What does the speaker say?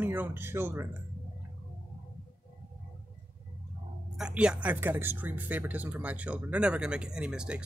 Your own children. Yeah, I've got extreme favoritism for my children. They're never going to make any mistakes.